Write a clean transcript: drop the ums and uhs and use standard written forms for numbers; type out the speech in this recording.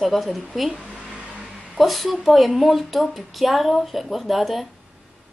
Cosa di qui. Qua su poi è molto più chiaro, cioè guardate.